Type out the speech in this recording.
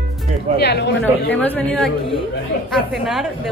Bueno, hemos venido aquí a cenar.